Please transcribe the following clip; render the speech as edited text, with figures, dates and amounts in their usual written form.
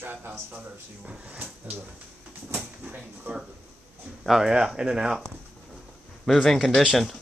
Trap house if I've ever seen one. There's a paint and carpet. Oh yeah, in and out. Move in condition.